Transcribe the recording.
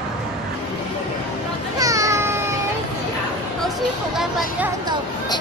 好舒服啊，瞓咗喺度。